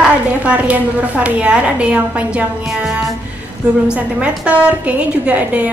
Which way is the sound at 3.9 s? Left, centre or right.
Right.